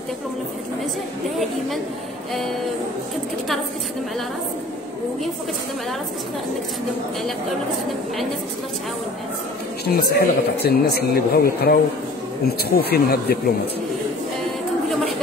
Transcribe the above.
الدبلوم ولا في هذا المجال دائما كتلقى راسك كتخدم على راسك، و une fois كتخدم على راسك كتقدر انك تخدم على ولا كتخدم مع الناس وتقدر تعاون الناس. شنو النصيحة اللي غتعطي للناس اللي بغاو يقراو ومتخوفين من هاد الدبلومات؟ كنقول لهم مرحبا.